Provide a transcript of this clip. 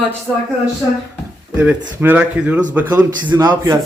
Çizi arkadaşlar. Evet, merak ediyoruz. Bakalım Çizi ne yapıyor?